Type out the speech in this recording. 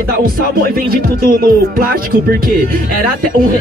Dá um salmo e vende tudo no plástico, porque era até um.